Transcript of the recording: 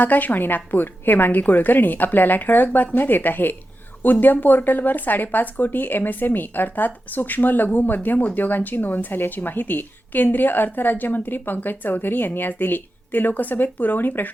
आकाशवाणी नागपूर, हेमांगी कुलकर्णी आपल्याला ठळक बातम्या देत आहे. उद्यम पोर्टलवर 5.5 कोटी एमएसएमई अर्थात सूक्ष्म, लघु, मध्यम उद्योगांची नोंद झाल्याची माहिती केंद्रीय अर्थराज्यमंत्री पंकज चौधरी यांनी आज दिली. ते लोकसभेत पुरवणी प्रश्न.